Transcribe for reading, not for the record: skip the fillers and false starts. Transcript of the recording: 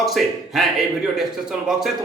বক্সে, হ্যাঁ, এই ভিডিও ডেসক্রিপশন বক্সে।